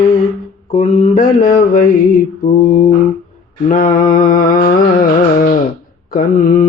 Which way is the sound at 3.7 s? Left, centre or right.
Left.